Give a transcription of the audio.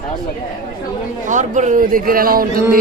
Harbour దగ్గర ఎలా ఉంటుంది.